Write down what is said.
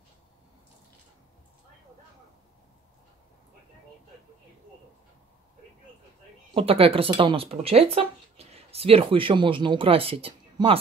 Вот такая красота у нас получается. Сверху еще можно украсить.